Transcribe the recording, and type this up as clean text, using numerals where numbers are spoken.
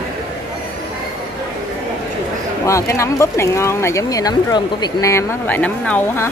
Wow, cái nấm búp này ngon nè, giống như nấm rơm của Việt Nam á, loại nấm nâu ha.